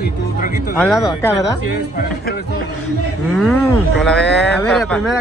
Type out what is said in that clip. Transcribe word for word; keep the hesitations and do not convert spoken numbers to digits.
Y tu traguito. Al lado, acá, ¿verdad? Así es, para que pruebes todo. Mm. ¿Cómo la ves? A ver, la primera.